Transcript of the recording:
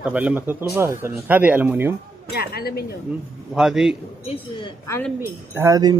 طبعا لما تطلبها يسألونك. هذه ألمنيوم. Yeah, aluminium. وهذه This is aluminium. هذه.